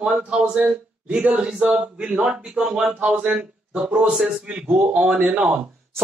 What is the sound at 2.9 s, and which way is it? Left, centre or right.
A man's voice, right.